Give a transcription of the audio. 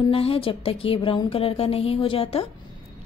भूनना है जब तक ये ब्राउन कलर का नहीं हो जाता।